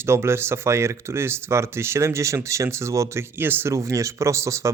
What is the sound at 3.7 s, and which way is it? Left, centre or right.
Speech, right.